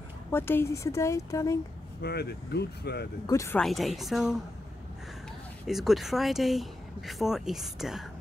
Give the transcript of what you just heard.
What day is it today, darling? Friday, Good Friday. Good Friday. So it's Good Friday before Easter.